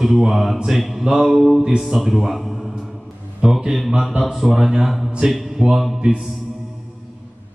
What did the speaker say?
Dua, cek, low, tes, satu, dua. Oke, mantap suaranya. Cek, one, tes.